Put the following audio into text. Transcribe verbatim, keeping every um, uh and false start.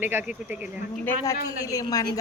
काकी कुठे गेल्या? मुंडे काकी गेली. मानगाव.